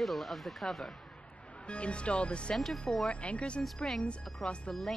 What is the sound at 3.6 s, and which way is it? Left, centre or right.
Speech, centre.